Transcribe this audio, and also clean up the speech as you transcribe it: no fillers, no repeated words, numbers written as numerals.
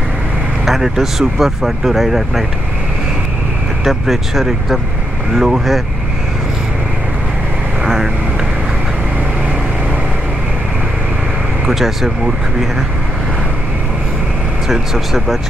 And it is super fun to ride at night. Temperature एकदम लो है and कुछ ऐसे मूर्ख भी हैं, तो इन सब से बच।